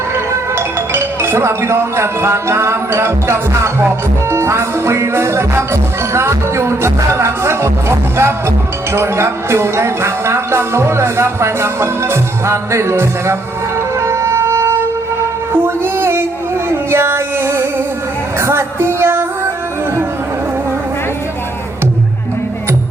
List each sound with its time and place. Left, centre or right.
0.5 s speech: right
4.3 s music: right
15.6 s a sound: right
16.6 s music: right
18.3 s female singing: right